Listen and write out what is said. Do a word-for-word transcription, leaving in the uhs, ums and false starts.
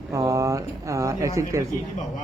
อ๋ออ่า Axis เกม ที่บอกว่า